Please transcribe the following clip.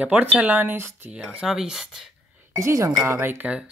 Ja portselaanist ja savist. Ja siis on ka väike.